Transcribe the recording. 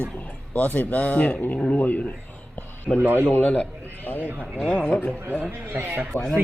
ตัว10แล้ว เนี่ยยังรั่วอยู่เนี่ย มันน้อยลงแล้วแหละ ขวานั่น